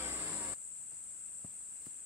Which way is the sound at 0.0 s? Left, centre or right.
Right.